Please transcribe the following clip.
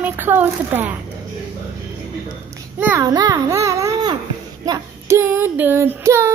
Me close the bag. Now, now, now, now, now. Now, dun, dun, dun.